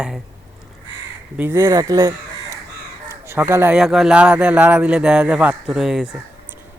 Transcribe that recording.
ভিজিয়ে রাখলে সকালে আইয়া কয় লাড়া দেয়, লাড়া দিলে দেখা যায় পাথর হয়ে গেছে।